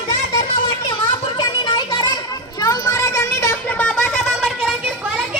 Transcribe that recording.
जात धर्म वाटले महापुरुषांनी नाही, कारण शाहू महाराजांनी डॉक्टर बाबासाहेब आंबेडकरांची स्कॉलरशिप.